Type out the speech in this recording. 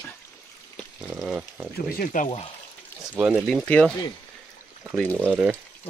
Suficiente agua. Es bueno, limpio. Sí. Clean water.